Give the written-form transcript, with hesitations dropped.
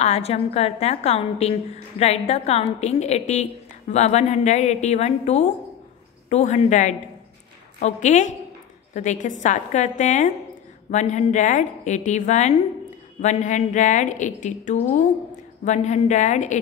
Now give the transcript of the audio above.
आज हम करते हैं counting. Write the counting 181 to 200। Okay, तो देखिए स्टार्ट करते हैं। 181, 182, 100।